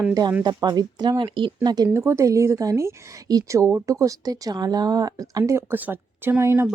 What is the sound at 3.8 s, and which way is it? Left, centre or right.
Speech, right.